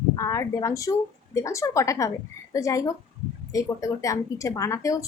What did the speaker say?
আর দেবাংশু আর কটা খাবে। তো যাই হোক, এই করতে করতে আমি পিঠে বানাতেও।